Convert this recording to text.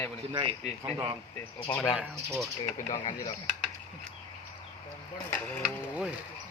ชิมได้ ของดอง โอ้ ของดอง โอ้ เออ เป็นดองกันอยู่ดอก โอ้ย